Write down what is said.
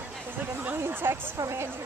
There's like a million texts from Andrew.